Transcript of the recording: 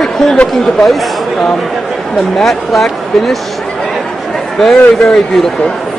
Cool looking device, the matte black finish, very, very beautiful.